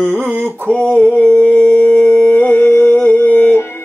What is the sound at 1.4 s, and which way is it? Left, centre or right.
Busy signal, left.